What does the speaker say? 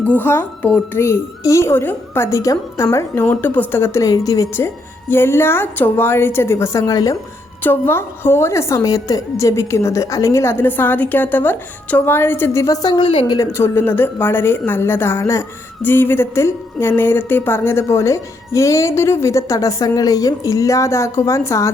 ഗുഹ പോട്രി. ഈ ഒരു പതികം നമ്മൾ നോട്ട് പുസ്തകത്തിൽ എഴുതി വെച്ച് എല്ലാ ചൊവ്വാഴ്ച ദിവസങ്ങളിലും ചൊവ്വ ഹോര സമയത്ത് ജപിക്കുന്നത്, അല്ലെങ്കിൽ അതിന് സാധിക്കാത്തവർ ചൊവ്വാഴ്ച ദിവസങ്ങളിലെങ്കിലും ചൊല്ലുന്നത് വളരെ നല്ലതാണ്. ജീവിതത്തിൽ ഞാൻ നേരത്തെ പറഞ്ഞതുപോലെ ഏതൊരു വിധ തടസ്സങ്ങളെയും ഇല്ലാതാക്കുവാൻ.